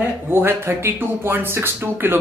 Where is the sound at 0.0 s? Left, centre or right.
Right.